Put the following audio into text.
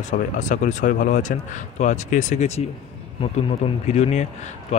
সবাই আশা করি সবাই ভালো আছেন। তো আজকে এসে গেছি নতুন নতুন ভিডিও নিয়ে। তো।